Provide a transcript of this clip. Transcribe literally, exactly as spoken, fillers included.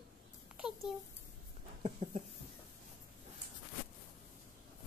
Thank you.